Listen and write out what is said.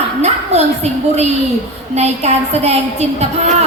ณเมืองสิงห์บุรี ในการแสดงจินตภาพ